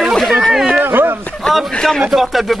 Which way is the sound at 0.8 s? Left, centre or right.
Right.